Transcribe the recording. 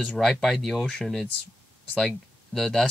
It's right by the ocean. It's like the